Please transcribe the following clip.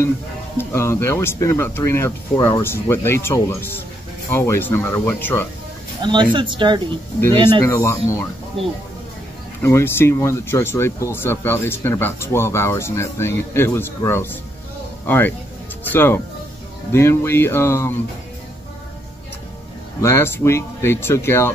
They always spend about 3.5 to 4 hours is what they told us. Always, no matter what truck. Unless it's dirty. Then they spend a lot more. And we've seen one of the trucks where they pull stuff out. They spent about 12 hours in that thing. It was gross. All right. So then we, last week they took out